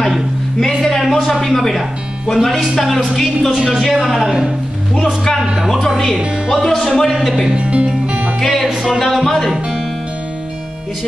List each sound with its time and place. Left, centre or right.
0.0 s a sound: centre
0.7 s speech: centre
1.8 s speech: centre
5.4 s a woman's voice: centre
6.5 s speech: centre
7.5 s music: right
8.4 s music: centre
8.8 s speech: centre